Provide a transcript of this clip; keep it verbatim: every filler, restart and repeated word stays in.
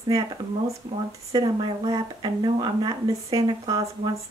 Snap, I most want to sit on my lap, and no, I'm not Miss Santa Claus wants.